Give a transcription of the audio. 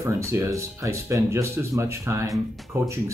Difference is I spend just as much time coaching.